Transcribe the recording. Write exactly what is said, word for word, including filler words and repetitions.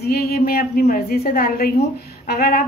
ये ये मैं अपनी मर्ज़ी से डाल रही हूँ। अगर आप।